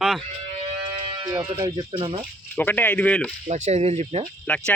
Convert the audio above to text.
ఇది ఒకటి చెప్తున్నాను. 1,05,000. 1,05,000 చెప్పిన. లక్ష.